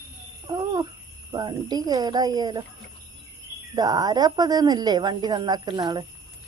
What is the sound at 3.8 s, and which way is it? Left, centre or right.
Speech, centre.